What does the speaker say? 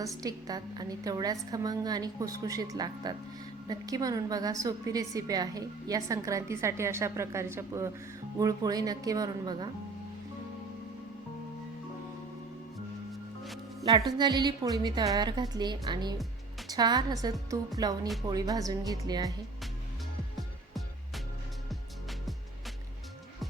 टिकतात आणि तेवढ्याच खमंग आणि खुसखुशीत लागतात. नक्की बनवून बघा, सोपी रेसिपी आहे. या संक्रांतीसाठी अशा प्रकारच्या गुळपोळी नक्की बनवून बघा. लाटून झालेली पोळी मी तयार घातली आणि छान असं तूप लावून ही पोळी भाजून घेतली आहे.